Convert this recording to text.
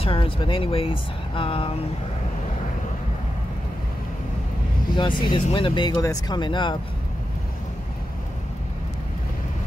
Turns, but anyways, you're gonna see this Winnebago that's coming up.